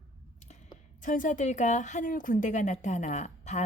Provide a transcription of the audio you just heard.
천사들과 하늘 군대가 나타나.